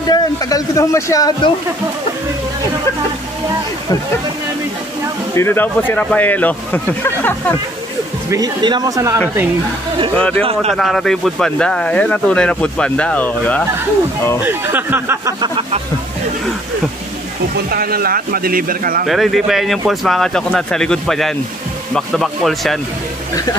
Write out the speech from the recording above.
Ang tagal ko daw masyado. Sino daw po si Rafaelo? Tingnan mo sa nakarating. Oh, tingnan mo saan nakarating yung Food Panda. Ayan ang tunay na Food Panda, oh, di ba? Oh. Pupunta ka ng lahat, ma-deliver ka lang. Pero hindi pa yan yung falls, mga kachoknat, sa likod pa dyan. Back to back falls yan.